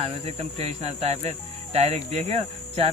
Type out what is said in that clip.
हामी चाहिँ एकदम ट्रेडिसनल टाइपले डाइरेक्ट देख्यो। चिया।